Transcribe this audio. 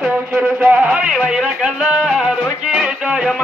தூக்கிருச்சா. வைரக்கல்ல தூக்கிருச்சா.